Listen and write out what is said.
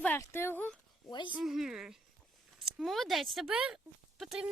Верти його. Ось. Угу. Молодець. Тепер потрібно.